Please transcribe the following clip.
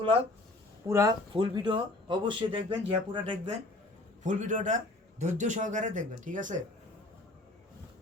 পুরা full video অবশ্যই দেখবেন, যে পুরা দেখবেন ফুল ভিডিওটা ধৈর্য সহকারে দেখবেন, ঠিক আছে?